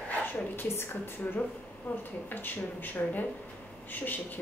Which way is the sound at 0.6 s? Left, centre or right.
Left.